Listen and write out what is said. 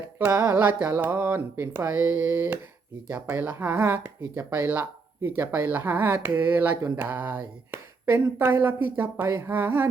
กล้าละจะร้อนเป็นไฟ พี่จะไปละหา พี่จะไปละ พี่จะไปละหาเธอละจนได้ เป็นตายละพี่จะไปหา